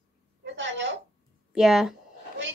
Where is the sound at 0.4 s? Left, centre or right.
Right.